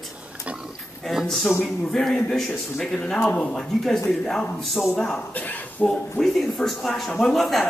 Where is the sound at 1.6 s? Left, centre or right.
Centre.